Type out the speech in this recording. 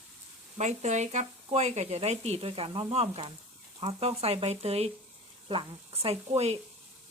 ใบเตยกับกล้วยก็จะได้ตี้ตวยกั๋นพร้อมๆ กั๋น เฮาต้องใส่ใบเตยหลังใส่กล้วย